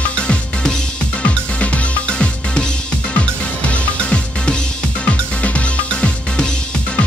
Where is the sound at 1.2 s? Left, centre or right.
Left.